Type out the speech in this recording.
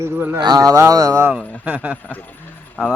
അതാണ് അതാണ്.